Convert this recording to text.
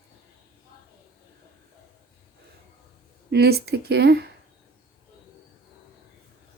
নিচ থেকে।